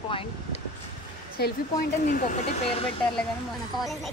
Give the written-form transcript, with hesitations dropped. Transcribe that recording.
Point, selfie point అని దీనికి ఒకటే పేరు పెట్టారులే కానీ మన కాలేజ్.